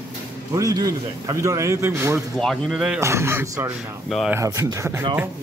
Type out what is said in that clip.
What are you doing today? Have you done anything worth vlogging today, or are you just starting now? No, I haven't done No?